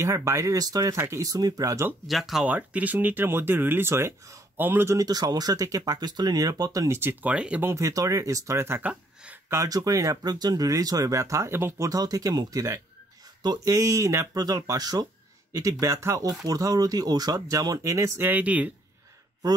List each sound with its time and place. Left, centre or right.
0.0 s speech: right
0.9 s speech: right
2.0 s speech: centre
2.4 s speech: centre
4.9 s speech: right
7.2 s speech: centre
7.7 s speech: right
8.8 s speech: centre
9.5 s speech: right
11.8 s speech: right
13.4 s speech: right
13.7 s speech: right
15.5 s speech: right; by 18.7 s centre